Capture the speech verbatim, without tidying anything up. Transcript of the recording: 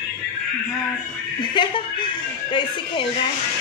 तो इसी खेल रहा है।